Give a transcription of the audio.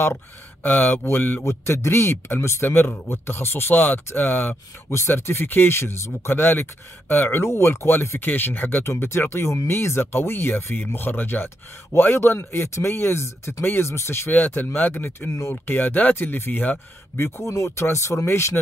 والتدريب المستمر والتخصصات وال certifications، وكذلك علو ال qualification حقتهم بتعطيهم ميزة قوية في المخرجات. وأيضا تتميز مستشفيات ال magnet انه القيادات اللي فيها بيكونوا transformational.